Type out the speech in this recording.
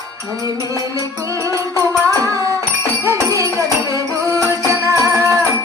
ಹಣೆ ಮೇಲೆ ಕುಂಕುಮ, ಹೆಣ್ಣಿಗದುವೆ ಭೂಷಣ.